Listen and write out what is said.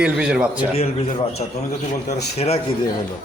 বীজের বাচ্চা। এডিএল বীজের বাচ্চা। তুমি যদি বলতে পারো সেরা কি দিয়ে হলো?